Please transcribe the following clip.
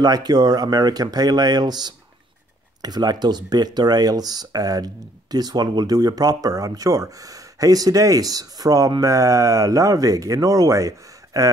Like your American Pale Ales, if you like those bitter ales, this one will do you proper, I'm sure. Hazy Days from Lervig in Norway.